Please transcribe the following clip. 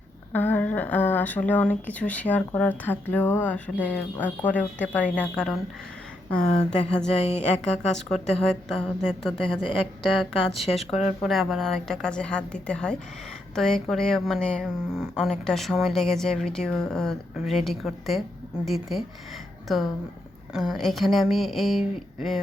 আর আসলে অনেক কিছু শেয়ার করার থাকলেও আসলে করে উঠতে পারি না, কারণ দেখা যায় একা কাজ করতে হয়, তাহলে তো দেখা যায় একটা কাজ শেষ করার পরে আবার আরেকটা কাজে হাত দিতে হয়। তো এ করে মানে অনেকটা সময় লেগে যায় ভিডিও রেডি করতে দিতে। তো এখানে আমি এই